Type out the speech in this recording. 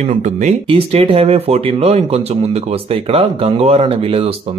ఉంటుంది. ఈ state highway 14 లో ఇంకొంచెం ముందుకు వస్తే ఇక్కడ గంగవారం అనే విలేజ్ వస్తుంది.